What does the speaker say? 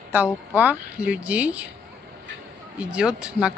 Толпа людей идет на